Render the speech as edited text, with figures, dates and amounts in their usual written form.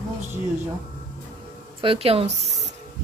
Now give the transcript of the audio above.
Uns dias já. Foi o quê? Uns...